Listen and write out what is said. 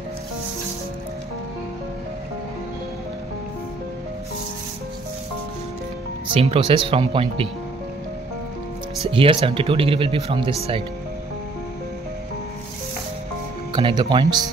Same process from point B. Here 72 degree will be from this side. Connect the points.